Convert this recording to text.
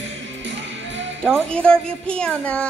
Don't either of you pee on that.